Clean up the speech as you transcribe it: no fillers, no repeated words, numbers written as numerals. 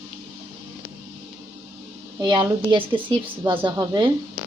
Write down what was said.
এই আলু দিয়ে আজকে চিপস ভাজা হবে।